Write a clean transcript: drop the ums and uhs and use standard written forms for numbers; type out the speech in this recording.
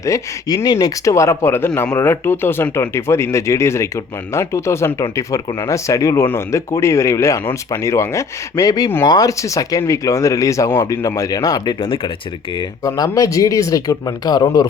இன்னி நெக்ஸ்ட் வரப்போகிறது நம்மளோட 2024 இந்த ஜிடிஎஸ் ரெக்ரூட்மெண்ட் தான். 2024க்கு உண்டான ஷெடியூல் 1 வந்து கூடிய விரைவில் அனௌன்ஸ் பண்ணிடுவாங்க. Maybe March second வீக்கில் வந்து ரிலீஸ் ஆகும் அப்படின்ற மாதிரியான அப்டேட் வந்து கிடச்சிருக்கு. ஸோ நம்ம ஜிடிஎஸ் ரெக்ரூட்மெண்ட்க்கு அரௌண்ட் ஒரு